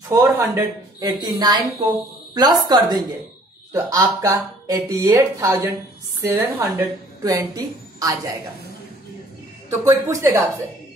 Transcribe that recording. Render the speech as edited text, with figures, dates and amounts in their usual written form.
489 को प्लस कर देंगे तो आपका 88,720 आ जाएगा। तो कोई पूछ देगा आपसे।